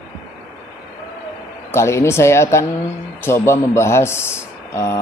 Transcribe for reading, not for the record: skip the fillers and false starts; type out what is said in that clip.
Kali ini saya akan coba membahas.